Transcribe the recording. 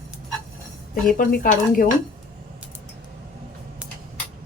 तर हे पण मी काढून घेऊन.